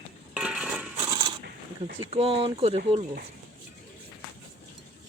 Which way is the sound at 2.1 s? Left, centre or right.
Right.